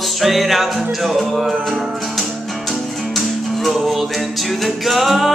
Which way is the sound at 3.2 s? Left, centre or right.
Centre.